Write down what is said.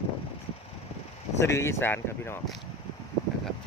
สะดืออีสานครับพี่น้อง นะครับ